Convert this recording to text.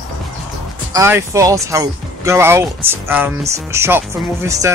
I thought I would go out and shop for Mother's Day.